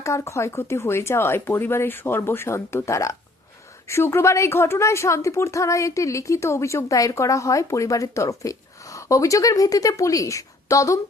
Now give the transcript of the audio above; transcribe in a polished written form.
টাকার ক্ষয়ক্ষতি হয়ে যাওয়ায় পরিবারের সর্বশান্ত তারা। শুক্রবার এই ঘটনায় শান্তিপুর থানায় একটি লিখিত অভিযোগ দায়ের করা হয় পরিবারের তরফে। অভিযোগের ভিত্তিতে পুলিশ তদন্ত।